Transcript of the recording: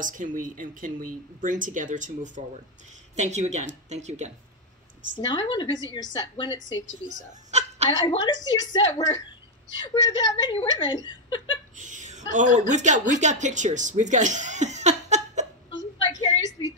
Can we bring together to move forward? Thank you again. Thank you again. Now I want to visit your set when it's safe to do so. I want to see a set where that many women. Oh, we've got pictures. We've got. I'll live vicariously.